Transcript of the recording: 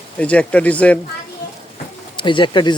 এই যে একটা ডিজাইন, এই যে একটা ডিজাইন।